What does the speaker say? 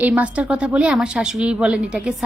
এই মাছটার কথা বলি, আমার শাশুড়ি বলেন এটাকে।